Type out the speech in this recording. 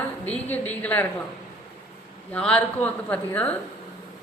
நீங்கள் நீங்களாக இருக்கலாம். யாருக்கும் வந்து பார்த்தீங்கன்னா.